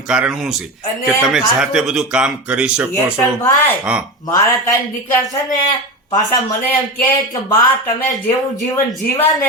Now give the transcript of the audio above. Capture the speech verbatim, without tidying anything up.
કારણ શું છે અને કે તમે પાછું- જાતે બધું કામ કરી શકો છો. હેતલભાઈ, હા. મારા ત્રણ દીકરા છે ને, પાછા મને એમ કે કે બા, તમે જેવું જીવન જીવા ને.